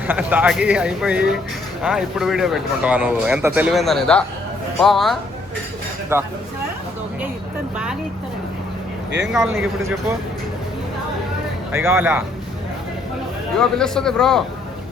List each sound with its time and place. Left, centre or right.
0.1 s speech: centre
9.5 s speech: right
11.7 s speech: centre
13.6 s speech: centre